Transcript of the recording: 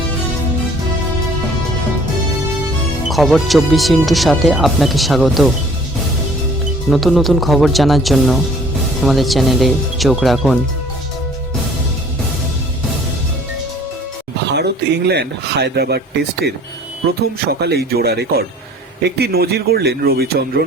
খবর 24 ইন্টুর সাথে আপনাকে স্বাগত। নতুন নতুন খবর জানার জন্য আমাদের চ্যানেলে চোখ রাখুন। ভারত ইংল্যান্ড হায়দ্রাবাদ টেস্টের প্রথম সকালেই জোড়া রেকর্ড, একটি নজির গড়লেন রবিচন্দ্রন।